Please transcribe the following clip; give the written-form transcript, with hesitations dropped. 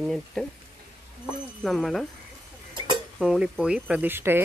കഴിഞ്ഞിട്ട് നമ്മൾ മുകളിൽ പോയി പ്രതിഷ്ഠയെ.